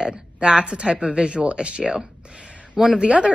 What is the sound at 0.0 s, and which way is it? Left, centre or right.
A woman's voice, right.